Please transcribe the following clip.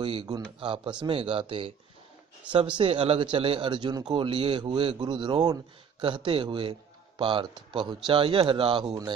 गुण आपस में गाते। सबसे अलग चले अर्जुन को लिए हुए गुरुद्रोण, कहते हुए पार्थ पहुंचा यह राहु।